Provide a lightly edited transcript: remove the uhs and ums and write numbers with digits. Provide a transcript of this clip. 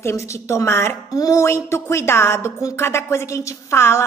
Temos que tomar muito cuidado com cada coisa que a gente fala.